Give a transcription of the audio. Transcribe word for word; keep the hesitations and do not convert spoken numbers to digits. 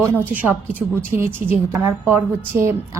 হচ্ছে সব কিছু গুছিয়ে নিচ্ছি, যেহেতু আনার পর হচ্ছে।